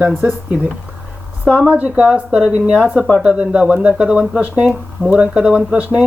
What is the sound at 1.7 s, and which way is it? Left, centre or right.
Speech, right.